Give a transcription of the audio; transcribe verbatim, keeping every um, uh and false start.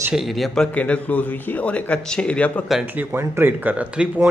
अच्छे एरिया पर candle close हुई है और एक अच्छे एरिया पर currently coin trade कर रहा है। थ्री।